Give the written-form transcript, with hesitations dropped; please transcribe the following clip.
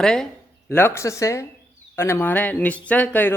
મારે લક્ષ્ય છે અને મારે નિશ્ચય કર્યો.